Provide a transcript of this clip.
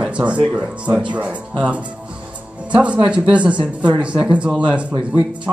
Sorry. Cigarettes, that's right. Tell us about your business in 30 seconds or less, please. We try.